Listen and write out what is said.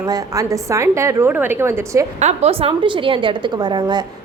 அந்த சண்டை ரோடு வரைக்கும் வந்துருச்சு. அப்போது சாமுண்டீஸ்வரி அந்த இடத்துக்கு வராங்க.